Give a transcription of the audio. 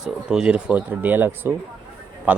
2043 deluxe.